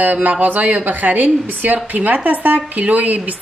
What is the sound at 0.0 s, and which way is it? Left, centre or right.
Speech, right.